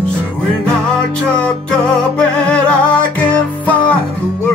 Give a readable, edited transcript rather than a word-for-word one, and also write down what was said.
So when I choked up and I can't find the words.